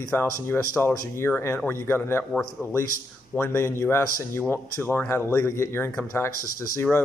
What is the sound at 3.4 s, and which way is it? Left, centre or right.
A man's voice, left.